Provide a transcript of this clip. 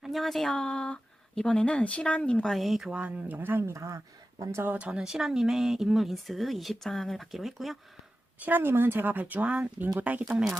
안녕하세요. 이번에는 시란님과의 교환 영상입니다. 먼저 저는 시란님의 인물 인스 20장을 받기로 했고요. 시란님은 제가 발주한 민구 딸기 떡메랑